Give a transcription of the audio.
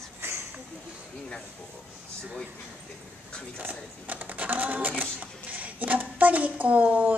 みんながこうすごいって言って神化されている、どういう心境ですか？やっぱりこう。